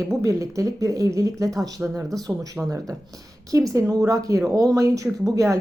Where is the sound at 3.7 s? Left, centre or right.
Right.